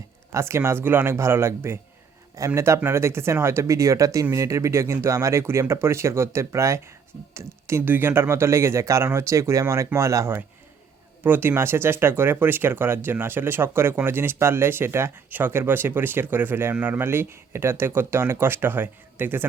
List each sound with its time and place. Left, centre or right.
0.3 s speech: right
11.2 s speech: right